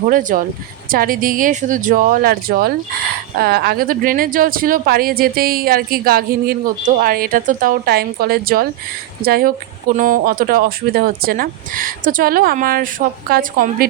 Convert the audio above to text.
ভরে জল, চারিদিকে শুধু জল আর জল। আগে তো ড্রেনের জল ছিল, পাড়িয়ে যেতেই আর কি গা ঘিন ঘিন করতো, আর এটা তো তাও টাইম কলের জল। যাই হোক, কোনো অতটা অসুবিধা হচ্ছে না। তো চলো, আমার সব কাজ কমপ্লিট।